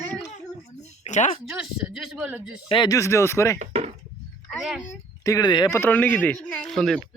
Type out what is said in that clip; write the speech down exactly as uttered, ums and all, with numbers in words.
क्या? Juice, juice बोलो, juice. ए, juice दे उसको रे. तिकडे दे. ए, पत्रवली नाही किती संदीप.